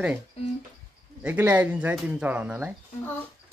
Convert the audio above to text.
एक्लै आइदिन्छ है तिमी चढाउनलाई।